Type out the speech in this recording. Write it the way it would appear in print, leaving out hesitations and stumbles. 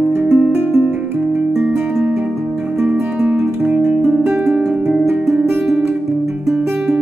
(no speech)